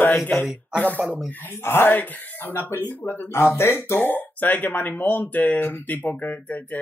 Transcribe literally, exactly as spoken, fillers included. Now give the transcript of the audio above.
Palomitas, di. Hagan palomitas. Ay, A una película que viene. Atento. ¿Sabes que Manny Montes es un tipo que, que, que